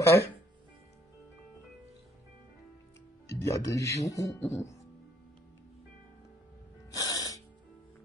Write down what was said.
Hein? Il y a des jours où